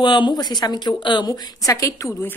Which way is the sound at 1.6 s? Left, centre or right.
Left.